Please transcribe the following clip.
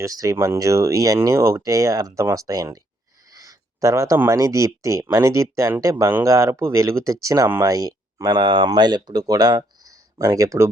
శ్రీ మంజు ఇవన్నీ ఒకటే అర్థం వస్తాయండి. తర్వాత మణిదీప్తి. మణిదీప్తి అంటే బంగారపు వెలుగు తెచ్చిన అమ్మాయి. మన అమ్మాయిలు ఎప్పుడు కూడా మనకి ఎప్పుడు.